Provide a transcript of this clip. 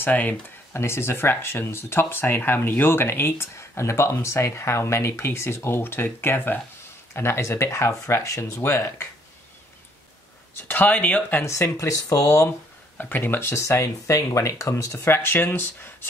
Same, and this is the fractions. The top saying how many you're going to eat, and the bottom saying how many pieces altogether. And that is a bit how fractions work. So tidy up and simplest form are pretty much the same thing when it comes to fractions.